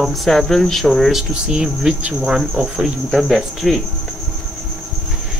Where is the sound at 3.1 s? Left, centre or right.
Centre.